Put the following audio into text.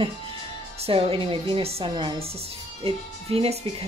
So anyway, Venus sunrise. Venus, because